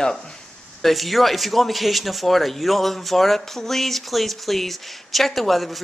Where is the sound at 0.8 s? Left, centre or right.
Centre.